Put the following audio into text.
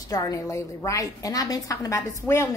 Journey lately, right? And I've been talking about this wellness.